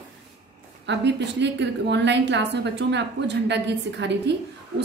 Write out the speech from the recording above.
अभी पिछली online class में बच्चों मैं आपको झंडा गीत सिखा रही थी।